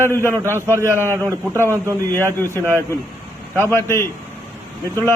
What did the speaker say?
Division transfer చేయాలన్నటువంటి కుట్ర వంతుంది AITUC నాయకులు. కాబట్టి మిత్రుల.